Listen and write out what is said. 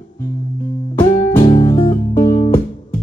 (no speech)